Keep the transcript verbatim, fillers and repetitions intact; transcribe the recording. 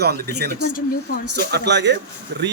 ఉంది డిజైన్. కొంచెం new so concept. అట్లాగే. రీ.